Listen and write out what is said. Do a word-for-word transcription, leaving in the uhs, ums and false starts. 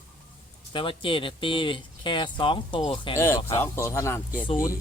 แต่ว่าเจเนี่ยตีแค่สองโตวแค่ เออ นี้บ่ครับ สองตัวเท่านั้นเจตี ศูนย์